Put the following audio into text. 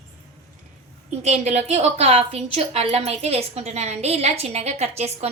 ఇంకా ఇందులోకి ఒక హాఫ్ ఇంచు అల్లం అయితే వేసుకుంటున్నానండి. ఇలా చిన్నగా కట్ చేసుకొని.